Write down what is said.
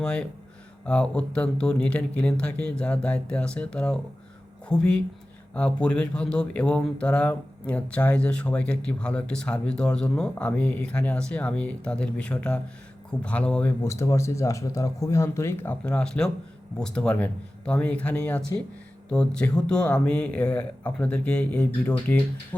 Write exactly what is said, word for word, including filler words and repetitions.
অত্যন্ত neat and clean থাকে। যারা দায়িত্বে আছে তারা খুবই পরিবেশ বান্ধব এবং তারা চায় যে সবাইকে একটি ভালো একটি সার্ভিস দেওয়ার জন্য। আমি এখানে আছি, আমি তাদের বিষয়টা খুব ভালোভাবে বুঝতে পারছি যে আসলে তারা খুবই আন্তরিক, আপনারা আসলেও বুঝতে পারবেন। তো আমি এখানেই আছি। তো যেহেতু আমি আপনাদেরকে এই ভিডিওটি।